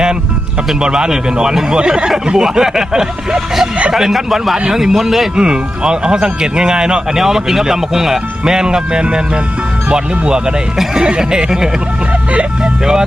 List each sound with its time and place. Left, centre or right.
0.8 s speech: centre
4.5 s speech: centre
5.4 s speech: right
7.2 s speech: centre
12.3 s speech: right
12.8 s speech: centre